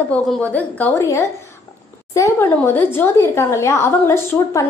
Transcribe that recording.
போகும்போது கௌரிய சேவ் பண்ணும்போது ஜோதி இருக்காங்க இல்லையா, அவங்கள ஷூட் பண்ண.